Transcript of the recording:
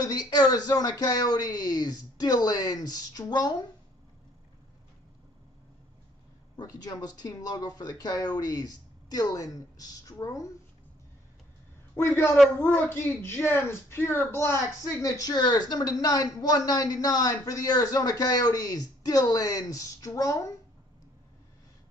The Arizona Coyotes, Dylan Strome. Rookie Jumbos team logo for the Coyotes, Dylan Strome. We've got a Rookie Gems Pure Black Signatures, number to 199 for the Arizona Coyotes, Dylan Strome.